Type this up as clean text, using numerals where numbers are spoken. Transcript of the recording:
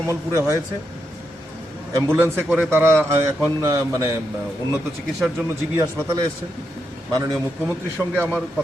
কমলপুরে হয়েছে। অ্যাম্বুলেন্সে করে তারা এখন মানে উন্নত চিকিৎসার জন্য জিবি হাসপাতালে এসেছে। মাননীয় মুখ্যমন্ত্রীর সঙ্গে আমার